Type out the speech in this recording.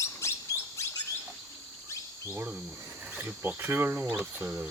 ಈ ಪಕ್ಷಿಗಳನ್ನೂ ಓಡಿಸ್ತಾ ಇದಾವೆ.